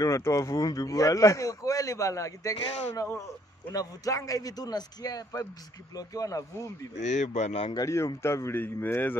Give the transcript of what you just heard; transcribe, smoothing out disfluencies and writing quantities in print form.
Unatoa vumbi bwana. Ni ukweli bana. Kitengela unavutanga hivi tu unasikia pipe zikiblokiwa na vumbi bana. Eh bana, angalia mtaa vile imeweza.